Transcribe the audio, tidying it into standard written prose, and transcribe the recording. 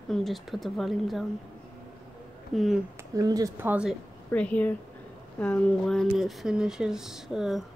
Let me just put the volume down. Let me just pause it right here, and when it finishes,